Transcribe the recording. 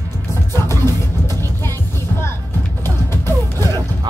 He can't keep up.